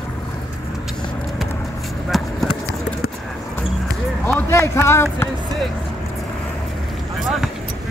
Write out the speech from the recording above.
All day, Kyle. 10-6. I love it.